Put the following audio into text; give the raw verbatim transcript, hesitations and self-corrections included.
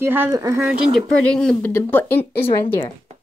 You haven't heard ginger pudding, the button is right there.